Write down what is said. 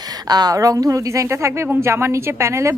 রংধনু ডিজাইনটা থাকবে এবং জামার নিচে প্যানেলে।